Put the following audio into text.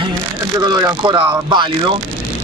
È un giocatore ancora valido.